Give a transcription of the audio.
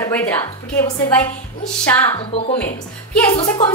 Carboidrato, porque você vai inchar um pouco menos. Porque se você come